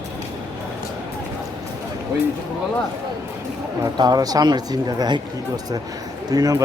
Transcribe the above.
ওই টাওয়ারের সামনে চিন্তা দেয় কি করছে 2 নম্বর।